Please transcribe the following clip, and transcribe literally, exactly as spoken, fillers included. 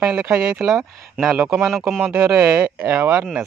ପାଇଁ ଲେଖାଯାଇଥିଲା ନା ଲୋକମାନଙ୍କ ମଧ୍ୟରେ ଆୱାରନେସ୍।